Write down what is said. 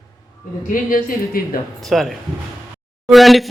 ఇది క్లీన్ చేసి ఇది తీద్దాం. సరే, చూడండి.